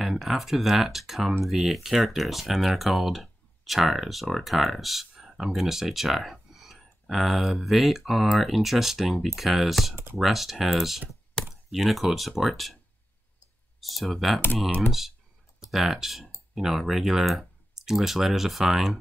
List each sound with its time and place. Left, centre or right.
0.0 s speech: centre
11.4 s a sound: centre
11.7 s speech: centre
13.7 s speech: centre